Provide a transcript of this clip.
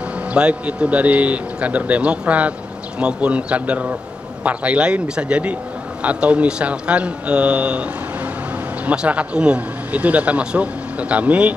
Baik itu dari kader Demokrat maupun kader partai lain bisa jadi, atau misalkan masyarakat umum, itu data masuk ke kami.